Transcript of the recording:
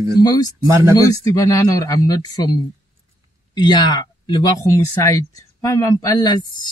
Most ba nahana hore I'm not from, yeah, Lebowakgomo side. Ba mpalla.